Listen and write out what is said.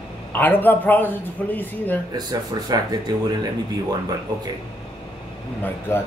I don't got problems with the police either. Except for the fact that they wouldn't let me be one, but okay. Oh my God.